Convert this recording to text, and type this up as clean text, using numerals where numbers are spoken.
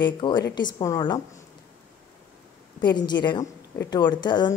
1 ടീസ്പൂണോളം പെരിഞ്ജീരകം ഇട്ട് കൊടുത്ത് അതൊന്ന്